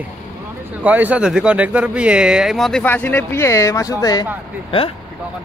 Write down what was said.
Kok iso dadi kondektur piye? Motivasine piye maksudnya? Hah?